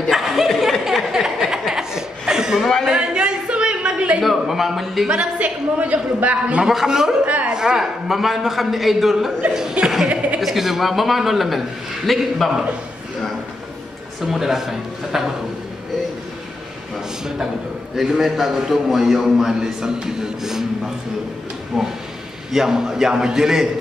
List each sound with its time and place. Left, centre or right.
0.1 s a sound: centre
0.8 s chuckle: centre
3.2 s a sound: right
4.2 s a man's voice: centre
5.0 s a man's voice: right
6.6 s a man's voice: centre
6.9 s a man's voice: centre
14.2 s a man's voice: centre
17.9 s a man's voice: centre